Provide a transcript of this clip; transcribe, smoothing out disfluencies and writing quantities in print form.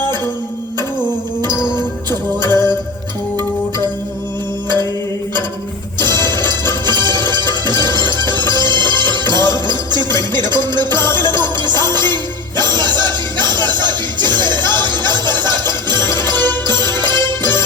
ചോരക്കൂടങ്ങൾ. മാറുകുറിച്ച് പെണ്ണിനെ കൊന്ന് പ്ലാവില തൂക്കി സാക്ഷി. ഞങ്ങൾ സാക്ഷി, ഞങ്ങൾ സാക്ഷി, ചിരുതരെ സാക്ഷി, ഞങ്ങൾ സാക്ഷി.